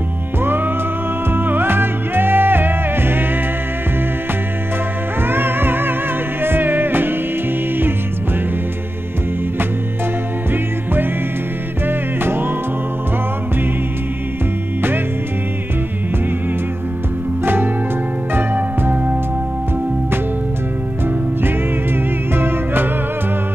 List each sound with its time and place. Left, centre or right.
1.3 s music: right
5.2 s music: right
12.2 s music: right
18.3 s music: right
22.3 s music: right